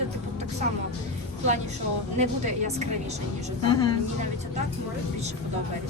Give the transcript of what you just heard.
Типу, так само в плані, що не буде яскравіше, ніж отак. Мгм. Мені навіть отак, мабуть, більше подобається.